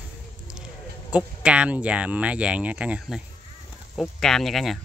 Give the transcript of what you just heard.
Cúc cam và mai vàng nha cả nhà. Đây. Cúc cam nha cả nhà.